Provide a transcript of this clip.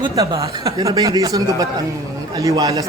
Na ba? Yan na ba yung reason ko ba't ang aliwalas?